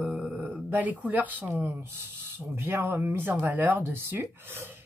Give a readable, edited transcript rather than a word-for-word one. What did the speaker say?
Les couleurs sont bien mises en valeur dessus.